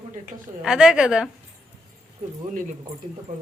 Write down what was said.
అదే కదా. రోజు నీళ్ళు ఇప్పుడు కొట్టింత.